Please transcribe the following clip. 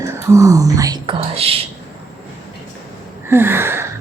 Oh my gosh.